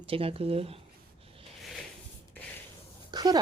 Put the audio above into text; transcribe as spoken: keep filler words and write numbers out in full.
제가 그 클.